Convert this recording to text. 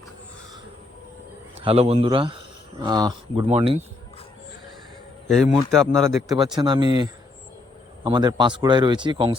Hello বন্ধুরা, good morning. এই মুহূর্তে আপনারা দেখতে পাচ্ছেন আমি আমাদের পাঁশকুড়ায় রয়েছি,।